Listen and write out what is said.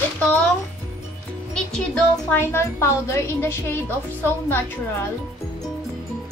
Itong Nichido Final Powder in the shade of So Natural.